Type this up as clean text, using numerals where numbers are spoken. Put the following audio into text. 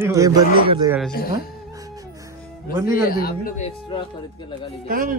ये बदली कर देगा वैसे। हाँ? बदली कर देगा। आप लोग एक्स्ट्रा खरीद के लगा लीजिए।